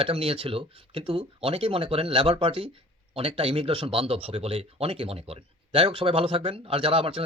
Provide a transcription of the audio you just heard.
নিয়েছিল, কিন্তু অনেকেই মনে করেন লেবার পার্টি অনেকটা ইমিগ্রেশন বান্ধব হবে বলে অনেকেই মনে করেন। যাই হোক, সবাই ভালো থাকবেন। আর যারা আমার চ্যানেল